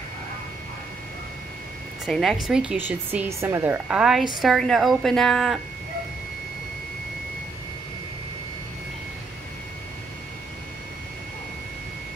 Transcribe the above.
Say next week you should see some of their eyes starting to open up.